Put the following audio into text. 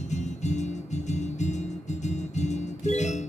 (no speech)